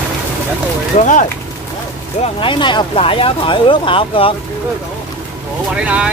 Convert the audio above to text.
Cường ơi, Cường lấy này ập lại cho khỏi ướt phải không Cường? Ủa qua đây này.